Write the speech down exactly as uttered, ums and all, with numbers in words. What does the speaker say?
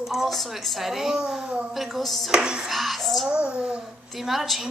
All so exciting, but it goes so fast. The amount of change.